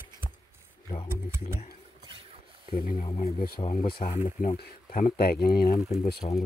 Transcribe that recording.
ดอกมันจั่งซี้แหละ เกิดในเหง้าไม้เบอร์ 2 เบอร์ 3 เลยพี่น้อง ถ้ามันแตกอย่างนี้นะ มันเป็นเบอร์ 2 เบอร์